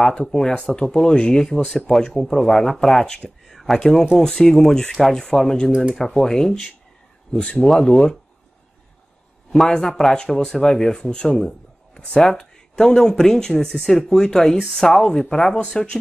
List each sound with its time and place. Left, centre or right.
0.0 s speech: centre
3.5 s a sound: centre
4.2 s speech: centre
9.9 s speech: centre